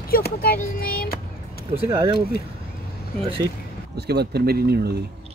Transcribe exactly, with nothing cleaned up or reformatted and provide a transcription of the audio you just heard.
You forgot his name. उसे कहा, आ जा वो भी अच्छी। उसके बाद फिर मेरी नींद उड़ गई।